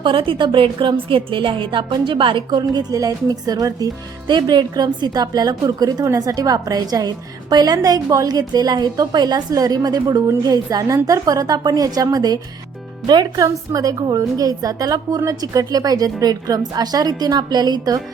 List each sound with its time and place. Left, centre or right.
0.0 s a woman's voice: right
4.3 s a woman's voice: right